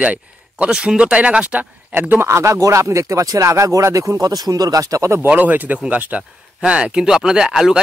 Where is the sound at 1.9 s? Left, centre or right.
Right.